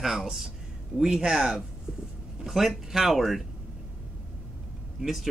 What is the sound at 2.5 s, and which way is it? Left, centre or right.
Speech, centre.